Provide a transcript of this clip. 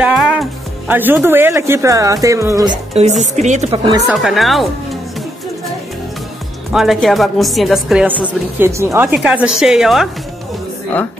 Já ajudo ele aqui pra ter uns inscritos pra começar o canal. Olha aqui a baguncinha das crianças, os brinquedinhos. Ó que casa cheia, ó. Ó.